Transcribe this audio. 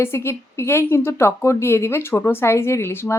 রেসিপিকেই কিন্তু টক্কর দিয়ে দিবে। ছোট সাইজের ইলিশ মাছ।